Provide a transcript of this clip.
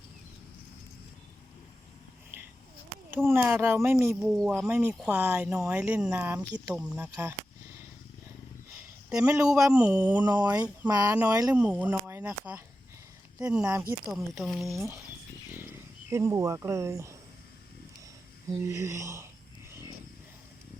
ทุ่งนาเราไม่มีวัวไม่มีควายน้อยเล่นน้ำขี้ตมนะคะ แต่ไม่รู้ว่าหมูน้อยหมาน้อยหรือหมูน้อยนะคะ เล่นน้ำขี้ตมอยู่ตรงนี้ เป็นบวกเลย เฮ้ย